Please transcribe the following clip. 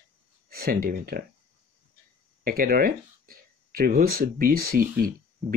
Centimetre. একেদৰে ত্ৰিভুজ BCE।